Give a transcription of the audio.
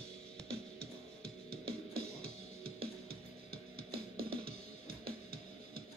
(no speech)